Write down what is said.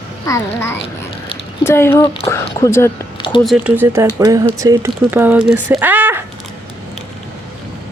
যাই হোক, খুঁজে টুজে তারপরে হচ্ছে এটুকু পাওয়া গেছে। আহ!